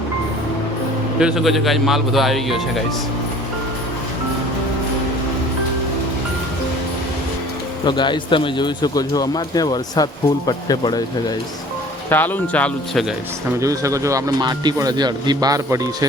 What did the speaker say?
જોઈ શકો છો ગાઈસ, માલ બધો આવી ગયો છે ગાઈસ. તો ગાઈસ, તમે જોઈ શકો છો, અમારે ત્યાં વરસાદ ફૂલ પટ્ટે પડે છે ગાઈસ. ચાલુ ને ચાલુ જ છે ગાઈસ. તમે જોઈ શકો છો, આપણે માટી પણ હજી અડધી બહાર પડી છે.